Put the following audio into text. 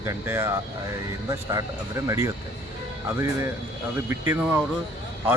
ಗಂಟೆ ಇಂದ ಸ್ಟಾರ್ಟ್ ಆದರೆ ನಡೆಯುತ್ತೆ. ಅದು ಬಿಟ್ಟಿನೂ ಅವರು.